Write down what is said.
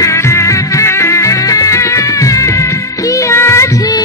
কি আছে?